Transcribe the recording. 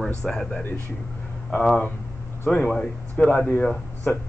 That had that issue. So anyway, it's a good idea. Set.